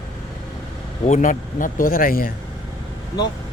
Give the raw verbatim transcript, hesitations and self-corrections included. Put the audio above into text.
โอ้น็อตน็อตตัวเท่าไหร่เฮีย เนาะ